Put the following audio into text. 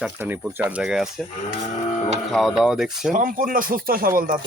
চারটা নিপুল চার জায়গায় আছে এবং খাওয়া দাওয়া দেখছেন। সম্পূর্ণ সুস্থ সবল দাদু।